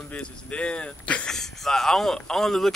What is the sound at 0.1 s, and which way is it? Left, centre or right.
Speech, centre.